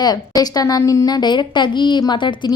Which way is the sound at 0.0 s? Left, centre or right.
Left.